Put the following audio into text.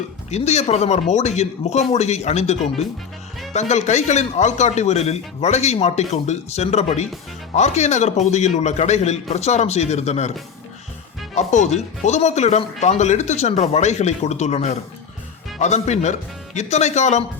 இந்திய பிரதமர் மோடியின் முகமூடியை அணிந்து கொண்டு தங்கள் கைகளின் ஆள்காட்டி விரலில் வடையை மாட்டிக்கொண்டு சென்றபடி ஆர்கே நகர் பகுதியில் உள்ள கடைகளில் பிரச்சாரம் செய்திருந்தனர். அப்போது பொதுமக்களிடம் தாங்கள் எடுத்துச் சென்ற வடைகளை கொடுத்துள்ளனர். அதன் பின்னர் இத்தனை காலம்